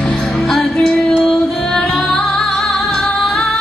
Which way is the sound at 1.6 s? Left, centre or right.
Centre.